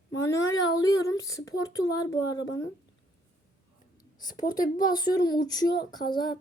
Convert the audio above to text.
Manuel alıyorum. Sportu var bu arabanın. Sporta bir basıyorum, uçuyor. Kaza.